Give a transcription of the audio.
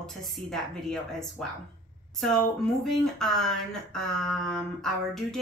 To see that video as well. So moving on, our due